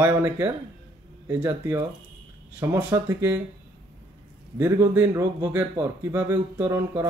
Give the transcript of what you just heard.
হয় অনেকের। এই জাতীয় সমস্যা থেকে দীর্ঘদিন রোগ ভোগের পর কিভাবে উত্তরণ করা।